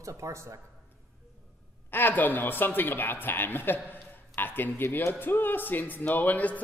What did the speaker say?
What's a parsec? I don't know, something about time. I can give you a tour since no one is